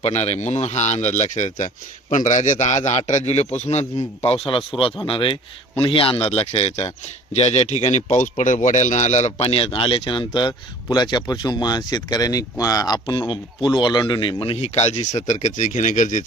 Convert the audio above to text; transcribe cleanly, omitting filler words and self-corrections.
पडणार आहे, म्हणून हा अंदाज लक्षात यायचा. पण राज्यात आज 18 जुलैपासूनच पावसाला सुरुवात होणार आहे, म्हणून ही अंदाज लक्षात यायचा. ज्या ज्या ठिकाणी पाऊस पडेल, वड्याला नाल्याला पाणी आल्याच्या नंतर पुलाच्या फरशून शेतकऱ्यांनी आपण पूल ओलांडू नये, म्हणून ही काळजी सतर्कते घेणे गरजेचे.